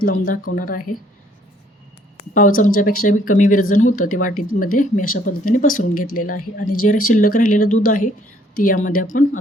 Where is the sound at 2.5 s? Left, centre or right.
Left.